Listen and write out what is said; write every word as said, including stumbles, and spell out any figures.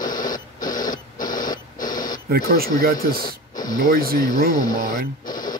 And of course, we got this noisy room of mine.